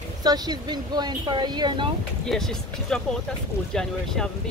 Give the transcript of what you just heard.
So she's been going for a year now? Yeah, she dropped out of school January. She haven't been.